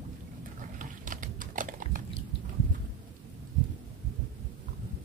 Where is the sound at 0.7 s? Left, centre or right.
Right.